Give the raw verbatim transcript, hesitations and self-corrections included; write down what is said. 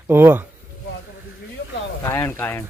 ઓહો. કાયણ કાયણ.